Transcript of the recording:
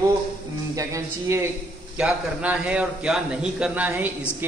वो क्या कहना चाहिए, क्या करना है और क्या नहीं करना है, इसके।